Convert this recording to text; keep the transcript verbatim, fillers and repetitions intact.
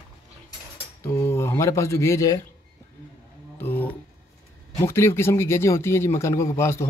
तो हमारे पास जो गेज है, तो मुख्तलिफ़ किस्म की गेजें होती हैं जी मैकेनिकों के पास। तो।